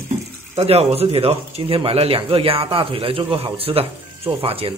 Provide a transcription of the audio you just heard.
大家好，我是铁头，今天买了2个鸭大腿来做个好吃的，做法简。